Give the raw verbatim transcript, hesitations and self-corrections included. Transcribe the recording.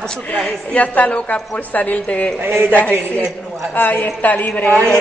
Su trajecito. Ella está loca por salir de Ella quería desnudarse. Ahí está libre. Ella.